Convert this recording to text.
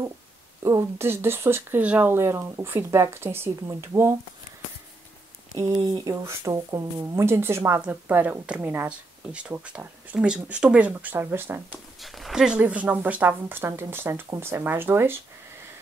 Das pessoas que já o leram, o feedback tem sido muito bom e eu estou muito entusiasmada para o terminar e estou a gostar. Estou mesmo a gostar bastante. Três livros não me bastavam, portanto, entretanto, comecei mais dois.